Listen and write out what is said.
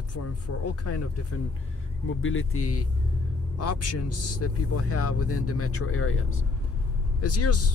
Platform for all kind of different mobility options that people have within the metro areas. As years